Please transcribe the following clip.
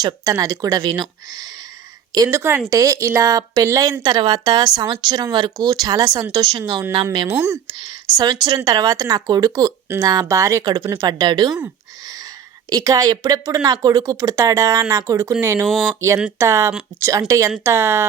చెప్తాను, అది కూడా విను. ఎందుకంటే ఇలా పెళ్ళైన తర్వాత సంవత్సరం వరకు చాలా సంతోషంగా ఉన్నాం మేము. సంవత్సరం తర్వాత నా కొడుకు నా భార్య కడుపున పడ్డాడు. ఇక ఎప్పుడెప్పుడు నా కొడుకు పుడతాడా, నా కొడుకు నేను ఎంత అంటే ఎంత.